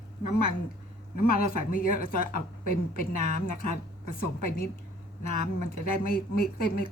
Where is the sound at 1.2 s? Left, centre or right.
Left.